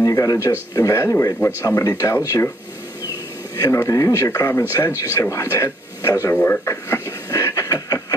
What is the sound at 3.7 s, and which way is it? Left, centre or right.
Speech, left.